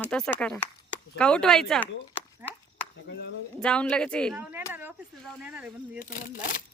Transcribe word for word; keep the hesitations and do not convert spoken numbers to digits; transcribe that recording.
तसं करा का उठवायचा? जाऊन लगेच येईल. जाऊन येणार आहे, ऑफिसला जाऊन येणार आहे म्हणून येतो म्हणला.